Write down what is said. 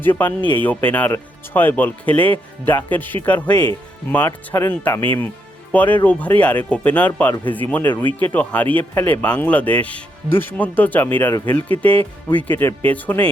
খুঁজে পাননি এই ওপেনার। 6 বল খেলে ডাকের শিকার হয়ে মাঠ ছাড়েন তামিম। পরের ওভারে আরেক ওপেনার পারভেজ ইমনের উইকেটও হারিয়ে ফেলে বাংলাদেশ। দুষ্মন্ত চামিরার ভেলকিতে উইকেটের পেছনে